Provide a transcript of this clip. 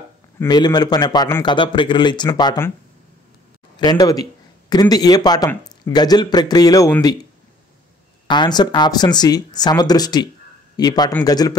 మేలిమలుపు అనే పాఠం కథా ప్రక్రియలో ఇచ్చిన పాఠం. రెండవది, క్రింది ఏ పాఠం గజల్ ప్రక్రియలో ఉంది? Answer option C సమదృష్టి. ఈ పాఠం గజల్.